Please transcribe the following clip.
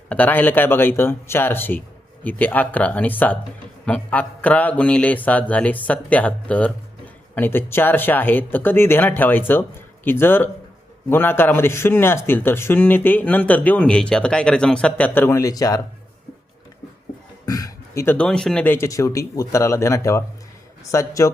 आता राहिलं काय बघा इथं 400, इथे 11 आणि 7. मग 11 गुणिले 7 झाले 77 आणि इथं 400 आहे. तर कधी ध्यानात ठेवायचं की जर गुणाकारामध्ये शून्य असतील तर शून्य ते नंतर देऊन घ्यायचे. आता काय करायचं मग? 77 गुणिले 4, इथं दोन शून्य द्यायचे शेवटी उत्तराला, ध्यानात ठेवा. 7 चौक.